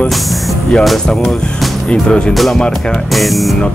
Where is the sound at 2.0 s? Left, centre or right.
Centre.